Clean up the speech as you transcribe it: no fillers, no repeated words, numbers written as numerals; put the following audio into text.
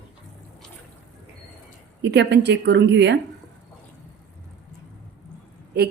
इथे आपण चेक करून घेऊया. एक.